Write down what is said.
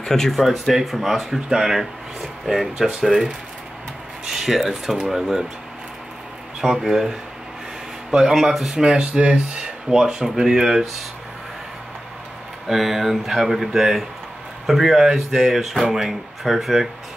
Country fried steak from Oscar's Diner in Jeff City. Shit, I just told where I lived. It's all good. But I'm about to smash this, watch some videos, and have a good day. Hope your guys' day is going perfect.